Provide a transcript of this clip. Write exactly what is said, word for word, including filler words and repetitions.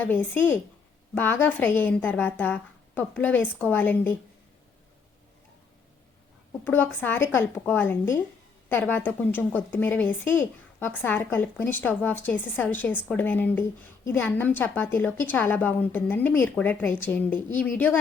వేసి బాగా ఫ్రై అయిన తర్వాత పప్పులో వేసుకోవాలండి. ఇప్పుడు ఒకసారి కలుపుకోవాలండి. తర్వాత కొంచెం కొత్తిమీర వేసి ఒకసారి కలుపుకొని స్టవ్ ఆఫ్ చేసి సర్వ్ చేసుకోవడమేనండి. ఇది అన్నం చపాతీలోకి చాలా బాగుంటుందండి. మీరు కూడా ట్రై చేయండి. ఈ వీడియో.